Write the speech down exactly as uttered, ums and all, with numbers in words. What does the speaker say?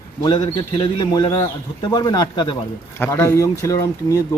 মহিলাদেরকে ঠেলে দিলে মহিলারা ধরতে পারবে না আটকাতে পারবে? তারা ইয়ং ছেলেরা নিয়ে।